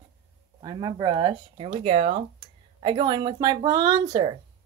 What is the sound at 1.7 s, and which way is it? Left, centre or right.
Speech, right.